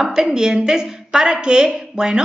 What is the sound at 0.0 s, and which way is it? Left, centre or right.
A woman's voice, centre.